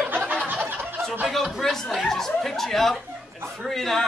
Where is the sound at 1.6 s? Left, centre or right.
Centre.